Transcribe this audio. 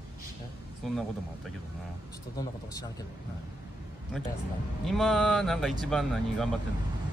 そんなこともあったけどな。ちょっとどんなことか知らんけど。今なんか一番何頑張ってんの？